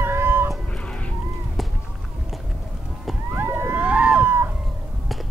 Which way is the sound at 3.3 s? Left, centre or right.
Right.